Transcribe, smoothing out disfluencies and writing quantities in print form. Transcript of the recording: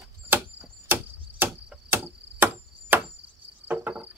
(no speech)